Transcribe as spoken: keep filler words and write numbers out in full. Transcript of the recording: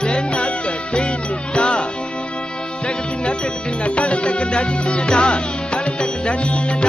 नक तीन ता तक दिन तक दिन कड़ तक धरि धा कड़ तक धरि।